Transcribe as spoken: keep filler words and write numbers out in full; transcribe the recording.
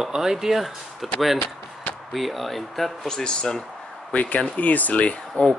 Idea that when we are in that position, we can easily open.